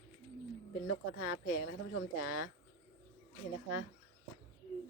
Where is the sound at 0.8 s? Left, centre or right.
Left.